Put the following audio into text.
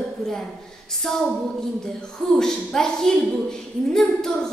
Күрәм. Сау бул инде, хуш, бәхил бул, иминем.